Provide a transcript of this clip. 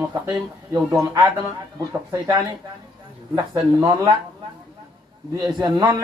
Mustaqim. Yow doomu aadama, bul topp seytaane, ndax seen noon la, seen noon.